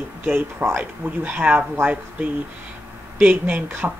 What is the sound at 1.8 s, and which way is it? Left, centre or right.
Speech, right.